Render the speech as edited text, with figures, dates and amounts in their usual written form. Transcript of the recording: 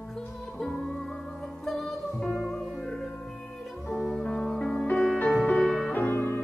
Porta dormirà.